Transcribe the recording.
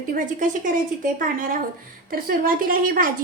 ती भाजी कशी करायची ते पाहणार आहोत. तर सुरुवातीला ही भाजी.